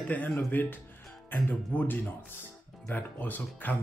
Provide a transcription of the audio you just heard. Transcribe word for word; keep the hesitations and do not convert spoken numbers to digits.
At the end of it, and the woody notes that also come.